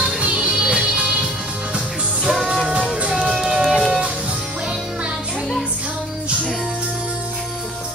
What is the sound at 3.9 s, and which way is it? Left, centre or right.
Music, right.